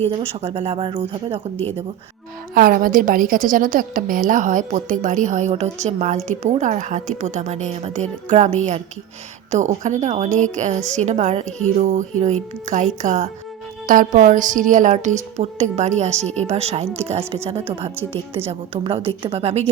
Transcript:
দিয়ে যাবো, সকালবেলা আবার রোদ হবে তখন দিয়ে দেবো। আর আমাদের বাড়ির কাছে জানো তো একটা মেলা হয়, প্রত্যেক বাড়ি হয়, ওটা হচ্ছে মালতীপুর আর হাতিপোতা, মানে আমাদের গ্রামেই আর কি। তো ওখানে না অনেক সিনেমার হিরো হিরোইন, গায়িকা, তারপর সিরিয়াল আর্টিস্ট প্রত্যেক বাড়ি আসে। এবার সায়ন্তিকা আসবে জানো তো, ভাবছি দেখতে যাব, তোমরাও দেখতে পাবে। আমি।